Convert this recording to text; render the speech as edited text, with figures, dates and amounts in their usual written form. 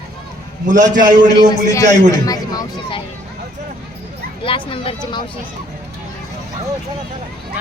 मुलाचे आई वडील व मुलीचे आई वडील. माझी मावशीच आहे, लास्ट नंबरची मावशी.